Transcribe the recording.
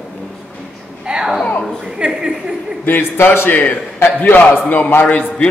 This touching. Viewers, no marriage.